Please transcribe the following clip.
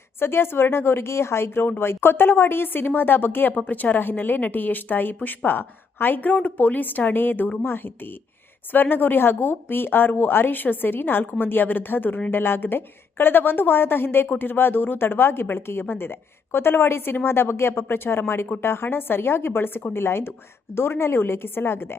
ಸದ್ಯ ಸ್ವರ್ಣಗೌರಿಗೆ ಹೈಗ್ರೌಂಡ್ ಕೊತ್ತಲವಾಡಿ ಸಿನಿಮಾದ ಬಗ್ಗೆ ಅಪಪ್ರಚಾರ ಹಿನ್ನೆಲೆ ನಟಿ ಯಶ್ ತಾಯಿ ಪುಷ್ಪ High Ground police ಠಾಣೆ ದೂರು ಮಾಹಿತಿ. ಸ್ವರ್ಣಗೌರಿ ಹಾಗೂ ಪಿಆರ್ಒ ಹರೀಶ್ ಸೇರಿ ನಾಲ್ಕು ಮಂದಿಯ ವಿರುದ್ಧ ದೂರು ನೀಡಲಾಗಿದೆ. ಕಳೆದ ಒಂದು ವಾರದ ಹಿಂದೆ ಕೊಟ್ಟಿರುವ ದೂರು ತಡವಾಗಿ ಬೆಳಕಿಗೆ ಬಂದಿದೆ. ಕೊತ್ತಲವಾಡಿ ಸಿನಿಮಾದ ಬಗ್ಗೆ ಅಪಪ್ರಚಾರ ಮಾಡಿಕೊಟ್ಟ ಹಣ ಸರಿಯಾಗಿ ಬಳಸಿಕೊಂಡಿಲ್ಲ ಎಂದು ದೂರಿನಲ್ಲಿ ಉಲ್ಲೇಖಿಸಲಾಗಿದೆ.